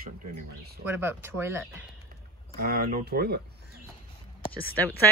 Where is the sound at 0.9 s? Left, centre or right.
Centre.